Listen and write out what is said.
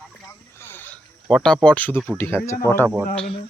পটাপট শুধু পুঁটি খাচ্ছে, পটাপট।